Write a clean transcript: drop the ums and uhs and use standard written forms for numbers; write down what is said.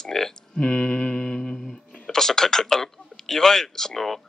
ね。やっぱそのいわゆるその。